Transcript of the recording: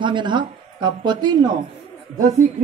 Khamen ha ka patin no jasi.